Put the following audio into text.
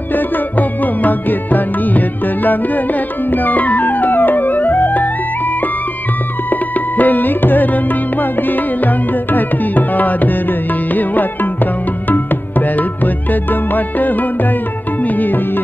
ඔබ මගේ තනියට ළඟ නැත්නම් හෙළි කරමි මගේ ළඟ ඇති ආදරයේ වත්කම්. පැල්පතද මට හොඳයි මිහිරියේ.